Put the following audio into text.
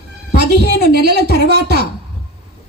15 నెలల తర్వాత.